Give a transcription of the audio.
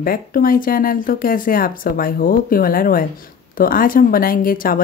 Back to my channel. तो कैसे आप सब? I hope you all are well. तो आज हम बनाएंगे चावल।